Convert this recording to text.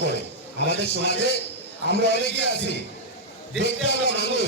করে। আমাদের সমাজে আমরা অনেকেই আছি, দেখতে আমরা মানুষ।